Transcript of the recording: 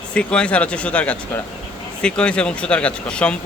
Sequence আর হচ্ছে সুতার কাজ করা, সিকোয়েন্স এবং সুতার কাজ করা। সম্পূর্ণ।